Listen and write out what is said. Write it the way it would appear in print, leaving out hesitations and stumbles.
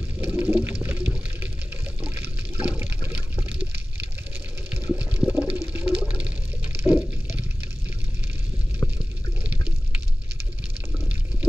(no speech)